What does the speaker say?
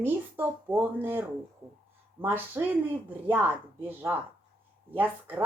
Місто повне руху, машини в ряд біжать. Яскраво.